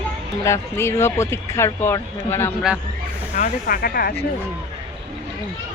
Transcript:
আমরা দীর্ঘ প্রতীক্ষার পর এবার আমরা আমাদের পাকাটা আছে।